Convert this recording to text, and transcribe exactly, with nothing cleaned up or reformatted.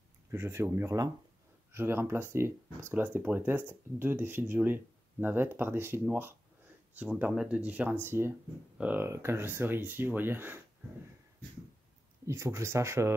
Que je fais au mur là. Je vais remplacer, parce que là c'était pour les tests, deux des fils violets navette par des fils noirs qui vont me permettre de différencier euh, quand je serai ici, vous voyez. Il faut que je sache euh,